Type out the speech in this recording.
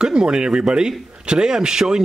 Good morning, everybody. Today I'm showing